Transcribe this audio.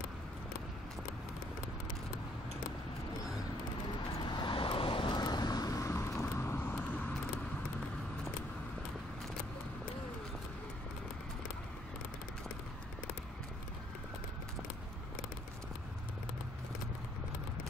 (no speech)